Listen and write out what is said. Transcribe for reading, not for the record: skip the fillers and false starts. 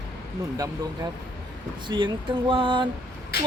นุ่นดำดงครับ เสียงกังวาน